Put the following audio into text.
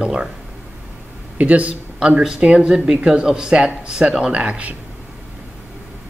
Learn. It just understands it because of set on action.